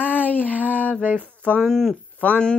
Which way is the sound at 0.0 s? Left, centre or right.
Left.